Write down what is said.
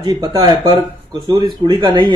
जी पता है, पर कसूर इस कुड़ी का नहीं है।